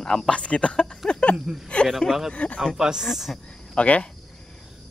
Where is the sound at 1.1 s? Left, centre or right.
Left.